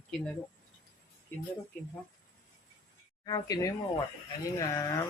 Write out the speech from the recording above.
กินเลยลูก กินเลยลูกกินครับ ข้าวกินไม่หมด อันนี้น้ำ